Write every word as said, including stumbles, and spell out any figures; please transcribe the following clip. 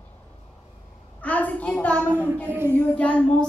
आज के तामाङ के अरे यो ज्ञान।